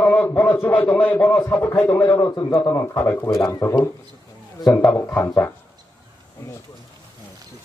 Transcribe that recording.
Bono chubai tongnai, bono support khai tongnai rokno chwng jotono khabai khubai lamsogo. Chwng tabuk thansa.